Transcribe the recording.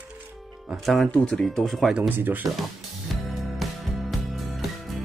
啊，当然肚子里都是坏东西就是了啊。